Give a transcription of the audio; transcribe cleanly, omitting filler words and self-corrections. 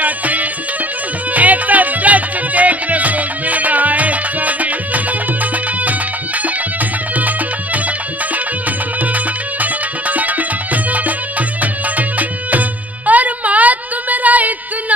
आती। ऐसा दृश्य देखने को मिल रहा है स्वामी। और मात मेरा इतना।